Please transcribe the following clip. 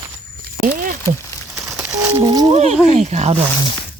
เอ๊ะ โอ้ยไข่ขาวดอกนี่